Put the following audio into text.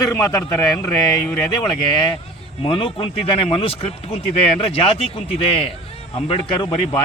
ಮಾತಾಡ್ತಾರೆ ಅಂದ್ರೆ ಇವ್ರ ಎದೆ ಒಳಗೆ ಮನು ಕುಂತಿದ್ದಾನೆ, ಮನು ಸ್ಕ್ರಿಪ್ಟ್ ಕುಂತಿದೆ, ಅಂದ್ರೆ ಜಾತಿ ಕುಂತಿದೆ. ಅಂಬೇಡ್ಕರ್ ಬರೀ.